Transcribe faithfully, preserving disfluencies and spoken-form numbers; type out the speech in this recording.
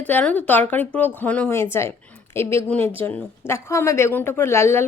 জানো তো তরকারি পুরো ঘন হয়ে যায় এই বেগুনের জন্য। দেখো আমার বেগুনটা পুরো লাল লাল।